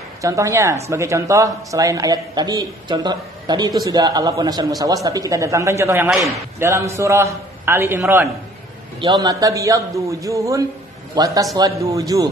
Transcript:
Contohnya, sebagai contoh, selain ayat tadi, contoh tadi itu sudah Allah nashr musawwas, tapi kita datangkan contoh yang lain. Dalam surah Ali Imran, yauma tabyaddu wujuhun wa taswaddu wujuh.